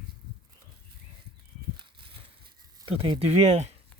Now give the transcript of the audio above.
Tutaj dwie.